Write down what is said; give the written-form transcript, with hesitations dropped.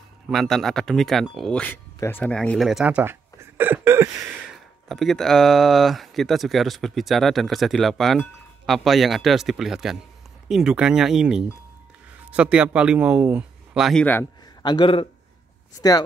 Mantan akademikan. Wih, bahasanya angilele caca. Tapi kita juga harus berbicara dan kerja di lapangan, apa yang ada harus diperlihatkan. Indukannya ini setiap kali mau lahiran, agar setiap